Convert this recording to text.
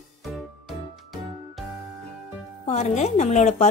பாருங்கள், நம்மளோட